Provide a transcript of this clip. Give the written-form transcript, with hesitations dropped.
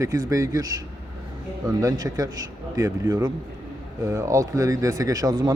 8 beygir önden çeker diye biliyorum. 6 ileri DSG şanzıman.